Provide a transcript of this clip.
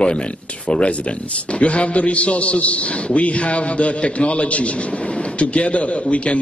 Employment for residents. You have the resources, we have the technology. Together we can